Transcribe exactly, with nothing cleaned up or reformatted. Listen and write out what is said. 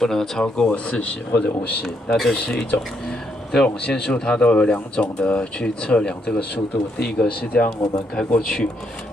不能超过四十或者五十。那这是一种，这种限速它都有两种的去测量这个速度。第一个是这样，我们开过去。